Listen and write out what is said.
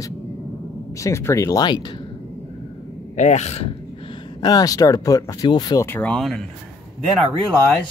This thing's pretty light. And I started putting my fuel filter on, and then I realized